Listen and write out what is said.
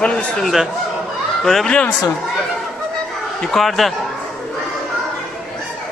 Kapının üstünde. Görebiliyor musun? Yukarıda.